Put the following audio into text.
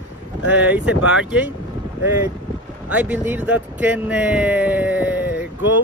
It's a bargain. I believe that can go.